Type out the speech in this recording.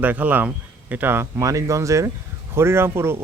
দেখালাম এটা মানিকগঞ্জের হরিরামপুর।